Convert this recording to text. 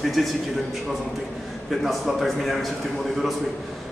Dzieci, kiedy oni przychodzą w tych 15 latach, zmieniają się w tych młodych dorosłych.